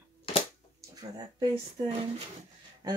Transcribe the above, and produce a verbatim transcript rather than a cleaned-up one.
For that base thing. And